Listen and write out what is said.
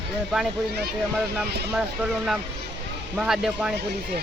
પાણીપુરીનો છે. અમારું નામ, અમારા સ્ટોલનું નામ મહાદેવ પાણીપુરી છે.